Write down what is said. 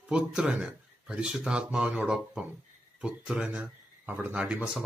പുത്രന് പരിശുദ്ധാത്മാവിനോടൊപ്പം പുത്രന് അവിടുന്ന് അടിമ.